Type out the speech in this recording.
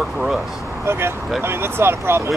For us. Okay. I mean, that's not a problem.